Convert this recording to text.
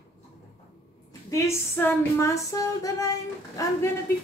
This mussel that I'm gonna be